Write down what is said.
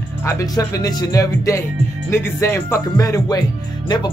I've been trapping each and every day. Niggas ain't fucking anyway. Never.